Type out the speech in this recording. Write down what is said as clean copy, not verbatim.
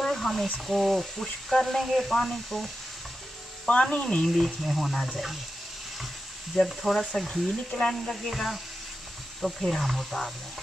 हम इसको खुश्क कर लेंगे पानी को, पानी नहीं बीच में होना चाहिए। जब थोड़ा सा घी निकलने लगेगा तो फिर हम उतार लेंगे।